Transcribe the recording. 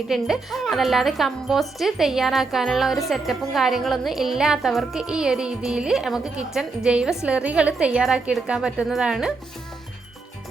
ഉണ്ട്. അതല്ലാതെ കമ്പോസ്റ്റ് തയ്യാറാക്കാനുള്ള ഒരു സെറ്റപ്പും കാര്യങ്ങളൊന്നും ഇല്ലാത്തവർക്ക് ഈ ഒരു രീതിയിൽ നമുക്ക് കിച്ചൺ ജൈവ സ്ലറികൾ തയ്യാറാക്കിയെടുക്കാൻ പറ്റുന്നതാണ്.